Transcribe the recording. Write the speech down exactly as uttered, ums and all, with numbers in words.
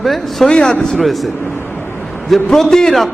সহি হাদিস রয়েছে যে প্রতি রাত।